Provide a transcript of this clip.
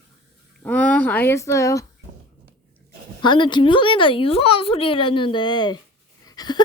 아, 알겠어요. 방금 김성애가 유성한 소리를 했는데.